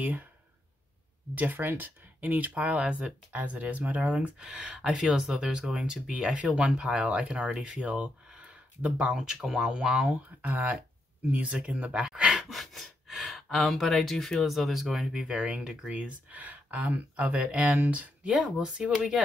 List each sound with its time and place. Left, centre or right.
1.3 s speech: right
9.1 s speech: centre
10.0 s speech: right
11.5 s speech: right
12.3 s speech: centre
15.2 s speech: centre
18.3 s speech: centre